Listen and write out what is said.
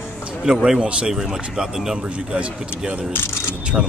You know, Ray won't say very much about the numbers you guys have put together in the tournament.